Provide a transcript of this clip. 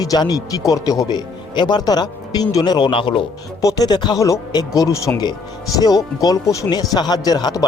জানি কি করতে হবে। এবার তারা তিনজনে রওনা হলো। পথে দেখা হলো এক গরুর সঙ্গে। সেও গল্প শুনে সাহায্যের হাত।